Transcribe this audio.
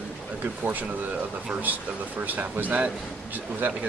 A good portion of the first half. Was that because